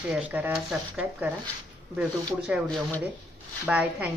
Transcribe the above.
Share करा, subscribe करा. भेटू पुढच्या व्हिडिओमध्ये. Bye, thank.